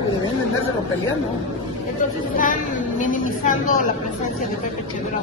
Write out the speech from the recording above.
Deberían andárselo peleando. Entonces están minimizando la presencia de Pepe Chedraui.